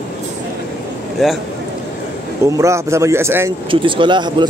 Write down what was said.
Ya. Umrah bersama USN, cuti sekolah bulan.